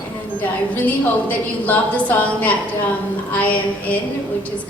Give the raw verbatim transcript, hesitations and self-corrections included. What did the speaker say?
And I really hope that you love the song that um, I am in, which is.